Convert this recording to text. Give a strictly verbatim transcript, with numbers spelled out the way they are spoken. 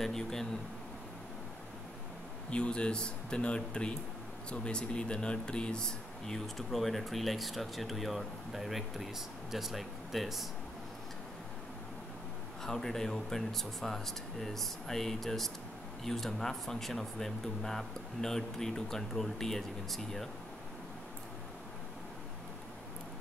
That you can use is the NERDTree. So basically the NERDTree is used to provide a tree-like structure to your directories, just like this. How did I open it so fast is I just used a map function of Vim to map NERDTree to control T, as you can see here.